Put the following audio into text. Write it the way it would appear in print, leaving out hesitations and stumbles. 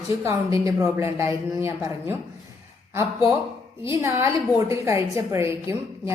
കൗണ്ടിന്റെ problem ഉണ്ടായിരുന്നു ഞാൻ പറഞ്ഞു. അപ്പോൾ ഈ 4 ബോട്ടിൽ കഴിച്ചപ്പോഴേക്കും.